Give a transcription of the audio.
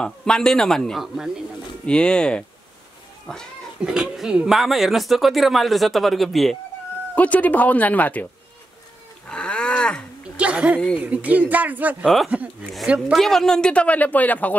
मान्दै नमान्ने। मान्दै नमान्ने। ए मामा हेर्नुहोस् त कति रमाइलो रहेछ तपाईँहरूको बिहे। कतिचोटि फकाउनु जानुभएको थियो? के भन्नुहुन्थ्यो तपाईँले पहिला फकाउनु?